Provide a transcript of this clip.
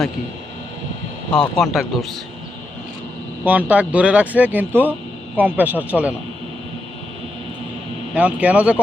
নাকি? হ্যাঁ, কন্ট্যাক্ট ধরছে, কন্ট্যাক্ট ধরে রাখছে, কিন্তু কম্প্রেসার চলে না। এখন কেন যে।